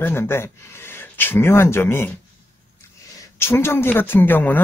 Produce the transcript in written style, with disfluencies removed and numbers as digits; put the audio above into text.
했는데, 중요한 점이 충전기 같은 경우는